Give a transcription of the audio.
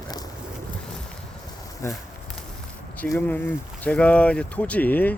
네. 지금은 제가 이제 토지